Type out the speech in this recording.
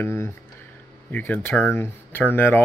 You can turn that off.